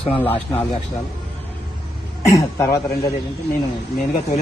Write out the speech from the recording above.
Last 4 అక్షరాలు. తర్వాత రెండోది ఏంటంటే నేను మెయిన్గా తోలే.